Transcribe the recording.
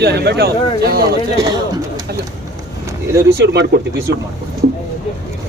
ಇದು ರಿಸೀವ್ ಮಾಡ್ಕೊಡ್ತೀವಿ, ರಿಸೀವ್ ಮಾಡ್ಕೊಡ್ತೀವಿ.